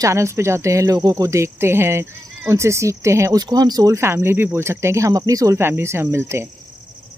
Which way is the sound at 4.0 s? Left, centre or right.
Right.